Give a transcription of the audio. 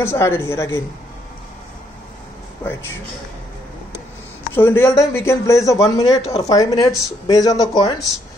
Added here again, right? So in real time we can place the 1 minute or 5 minutes based on the coins.